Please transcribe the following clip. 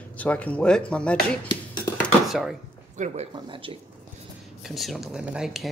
So I can work my magic. Sorry, I'm going to work my magic. I can sit on the lemonade can.